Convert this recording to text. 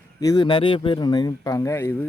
இது நிறைய பேர் நினைப்பாங்க, இது.